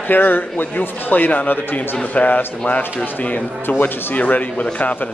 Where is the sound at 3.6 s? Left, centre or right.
Left.